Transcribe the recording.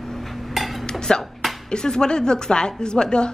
So this is what it looks like. This is what the